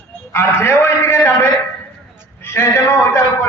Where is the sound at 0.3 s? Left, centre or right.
Left.